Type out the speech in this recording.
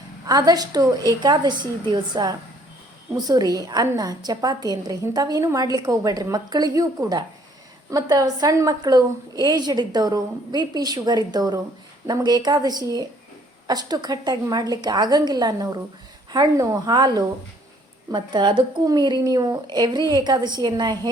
ಆದಷ್ಟು ಏಕಾದಶಿ ದಿವಸ ಮುಸುರಿ, ಅನ್ನ, ಚಪಾತಿ ಏನ್ರಿ ಇಂಥವೇನು ಮಾಡ್ಲಿಕ್ಕೆ ಹೋಗ್ಬೇಡ್ರಿ ಮಕ್ಕಳಿಗೂ ಕೂಡ. ಮತ್ತು ಸಣ್ಣ ಮಕ್ಕಳು, ಏಜ್ಡ್ ಇದ್ದವರು, BP sugar ಇದ್ದವರು, ನಮಗೆ ಏಕಾದಶಿ ಅಷ್ಟು ಕಟ್ಟಾಗಿ ಮಾಡಲಿಕ್ಕೆ ಆಗಂಗಿಲ್ಲ ಅನ್ನೋರು ಹಣ್ಣು, ಹಾಲು ಮತ್ತು ಅದಕ್ಕೂ ಮೀರಿ ನೀವು ಎವ್ರಿ ಏಕಾದಶಿಯನ್ನು.